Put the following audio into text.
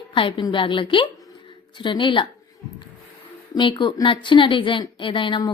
Piping బ్యాగ్లకి. చూడండి, ఇలా మీకు నచ్చిన డిజైన్ ఏదైనా.